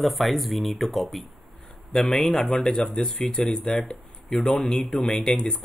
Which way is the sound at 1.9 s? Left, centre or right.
Left.